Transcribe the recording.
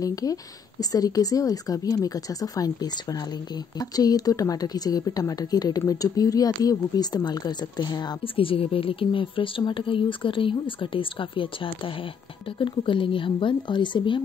लेंगे इस तरीके से और इसका भी हम एक अच्छा सा फाइन पेस्ट बना लेंगे। आप चाहिए तो टमाटर की जगह पे टमाटर की रेडीमेड जो प्यूरी आती है वो भी इस्तेमाल कर सकते हैं आप इसकी जगह पे, लेकिन मैं फ्रेश टमाटर का यूज़ कर रही हूँ, इसका टेस्ट काफ़ी अच्छा आता है। ढक्कन को कर लेंगे हम बंद और इसे भी हम